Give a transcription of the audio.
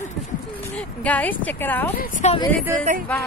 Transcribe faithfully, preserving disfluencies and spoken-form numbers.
Guys, check it out. Sabi ni Dutoy.